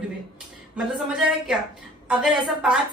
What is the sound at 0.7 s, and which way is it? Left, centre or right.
A woman's voice, centre.